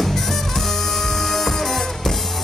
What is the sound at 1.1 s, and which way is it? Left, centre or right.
Music, centre.